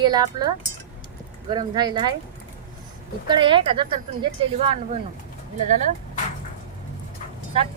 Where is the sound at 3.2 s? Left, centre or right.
Centre.